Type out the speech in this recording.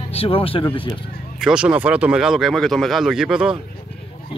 Σίγουρα όμως θα υλοποιηθεί αυτό. Και όσον αφορά το μεγάλο καημό και το μεγάλο γήπεδο;